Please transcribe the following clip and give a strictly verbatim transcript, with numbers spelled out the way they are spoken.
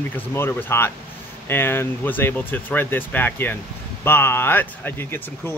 Because the motor was hot, and was able to thread this back in. But I did get some coolant.